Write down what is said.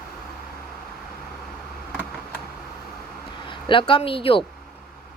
แล้วก็มีหยก